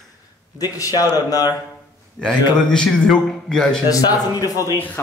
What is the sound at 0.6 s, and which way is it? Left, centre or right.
Speech, left.